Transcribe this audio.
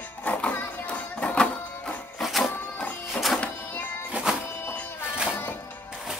가려서 보이지 않지만.